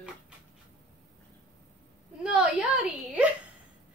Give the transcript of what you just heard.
No, Yuri!